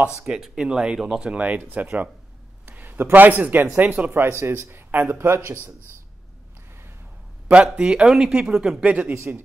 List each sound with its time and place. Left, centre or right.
0.1 s speech: centre
4.1 s speech: right
7.4 s speech: centre
8.8 s speech: right